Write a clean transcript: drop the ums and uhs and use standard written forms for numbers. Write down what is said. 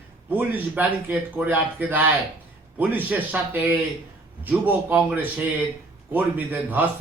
Police barricade করে আটকে দেয়। পুলিশের সাথে যুব কংগ্রেসের কর্মীদের।